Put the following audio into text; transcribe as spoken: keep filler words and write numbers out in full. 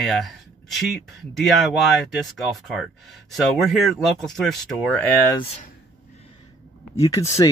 A cheap D I Y disc golf cart. So we're here at the local thrift store. As you can see,